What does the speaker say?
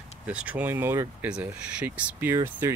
This trolling motor is a Shakespeare